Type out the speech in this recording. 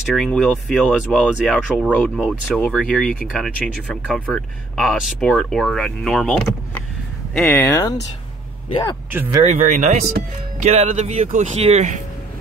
Steering wheel feel as well as the actual road mode. So over here you can kind of change it from comfort, sport, or normal. And yeah, just very, very nice. Get out of the vehicle here.